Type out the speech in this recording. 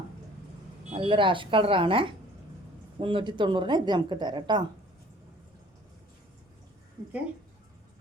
നല്ലൊരു ആഷ് കളറാണ്. 390-ന് ഇത് നമുക്ക് തരാം കേട്ടോ. ഓക്കെ.